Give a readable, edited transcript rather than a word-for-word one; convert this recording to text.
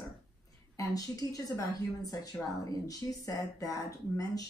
And she teaches about human sexuality, and she said that men